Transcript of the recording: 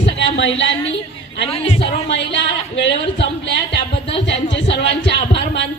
सगळ्या महिलांनी आणि सर्व महिला वेळेवर जमल्या त्याबद्दल त्यांचे सर्वांचे आभार मानते.